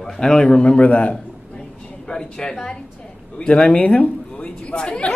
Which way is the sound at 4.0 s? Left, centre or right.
Left.